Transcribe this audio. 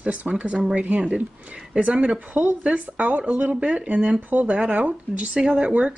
This one, because I'm right-handed, is I'm going to pull this out a little bit and then pull that out. Did you see how that works?